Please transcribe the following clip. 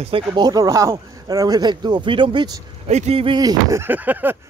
Take a boat around and then we take to a Freedom Beach, ATV.